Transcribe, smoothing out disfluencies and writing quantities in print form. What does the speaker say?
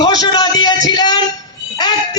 ঘোষণা দিয়েছিলেন।